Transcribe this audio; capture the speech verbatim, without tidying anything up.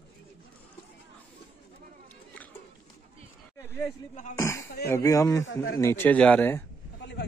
अभी हम नीचे जा रहे हैं।